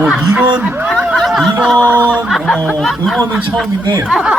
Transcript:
이런 응원은 처음인데.